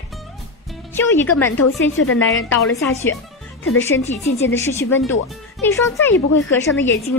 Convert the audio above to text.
又一个满头鲜血的男人倒了下去，他的身体渐渐的失去温度，那双再也不会合上的眼睛。